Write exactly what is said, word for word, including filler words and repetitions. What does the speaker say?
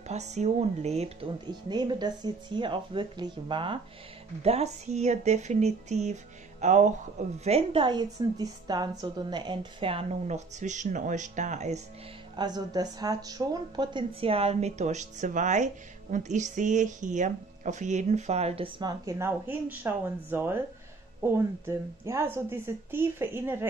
Passion lebt. Und ich nehme das jetzt hier auch wirklich wahr, dass hier definitiv, auch wenn da jetzt eine Distanz oder eine Entfernung noch zwischen euch da ist, also das hat schon Potenzial mit euch zwei und ich sehe hier auf jeden Fall, dass man genau hinschauen soll und ähm, ja, so diese tiefe innere